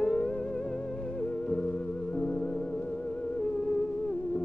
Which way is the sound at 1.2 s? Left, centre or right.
Centre.